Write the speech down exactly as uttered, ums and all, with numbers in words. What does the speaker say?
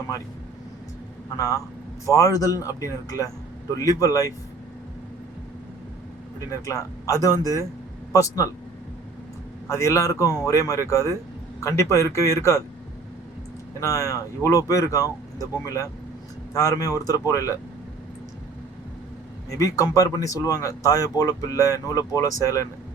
மாதிரி. ஆனால் வாழ்தல் அப்படின்னு இருக்குல்ல, to live a life அப்படின்னு இருக்குல்ல, அது வந்து பர்சனல். அது எல்லாருக்கும் ஒரே மாதிரி இருக்காது, கண்டிப்பாக இருக்கவே இருக்காது. ஏன்னா இவ்வளோ பேர் இருக்கான் இந்த பூமியில், யாருமே ஒருத்தர் போல இல்லை. மேபி கம்பேர் பண்ணி சொல்லுவாங்க, தாயை போல பிள்ளை, நூலை போல சேலைன்னு.